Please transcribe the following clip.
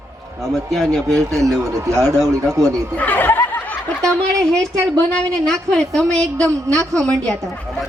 આમાં ત્યાં ત્યાં હેરસ્ટાઈલ લેવાની હતી, આડાવડી નાખવાની હતી. પણ તમારે હેરસ્ટાઈલ બનાવીને નાખવાની, તમે એકદમ નાખવા માંડ્યા હતા. અમારે.